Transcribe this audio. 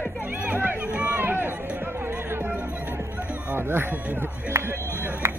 А, да?